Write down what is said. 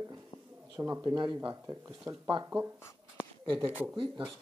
Sono appena arrivate, questo è il pacco ed ecco qui la.